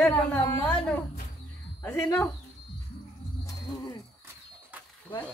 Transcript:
Con la mano. Así no.